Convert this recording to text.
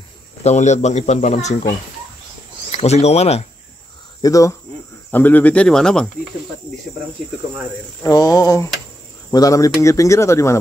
Kita mau lihat Bang Ipan tanam singkong. Mau singkong mana? Itu. Ambil bibitnya di mana, Bang? Di tempat di seberang situ kemarin. Oh. Mau tanam di pinggir-pinggir atau di mana?